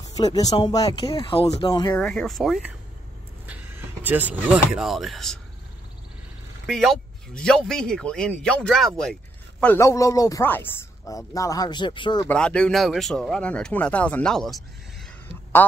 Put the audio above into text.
Flip this on back here. Holds it on here right here for you. Just look at all this. Be your vehicle in your driveway for low, low, low price. Not 100% sure, but I do know it's right under $20,000.